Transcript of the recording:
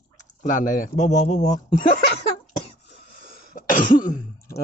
ร้านไหนเนี่ย บ่บอก บ่บอก